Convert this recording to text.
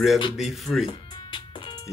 Rather be free.